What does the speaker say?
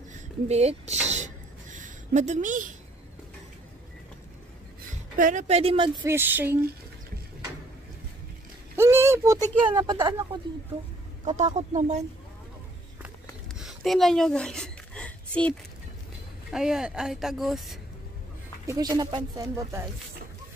Beach. Madumi. Pero pwede mag-fishing. Hindi, putik yan. Napadaan ako dito. Katakot naman. Tingnan nyo, guys. Sip. Ayan, ay, tagos. Hindi ko siya napansin, butas.